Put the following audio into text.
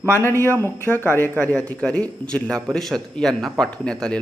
माननीय मुख्य कार्यकारी अधिकारी, जिल्हा परिषद यांना पाठवण्यात आलेला.